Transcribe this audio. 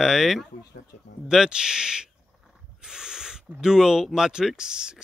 Okay. Dutch dual matrix.